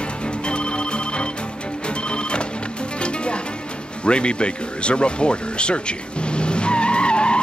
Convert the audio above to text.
Yeah. Raimy Baker is a reporter searching.